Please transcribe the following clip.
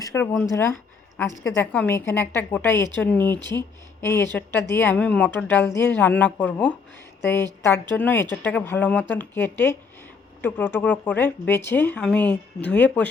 নমস্কার বন্ধুরা, আজকে দেখো আমি এখানে একটা গোটা এঁচোড় নিয়েছি। এই এঁচোড়টা দিয়ে আমি মটর ডাল দিয়ে রান্না করব। তো তার জন্য এঁচোড়টাকে ভালো মতন কেটে টুকরো টুকরো করে বেছে আমি ধুয়ে।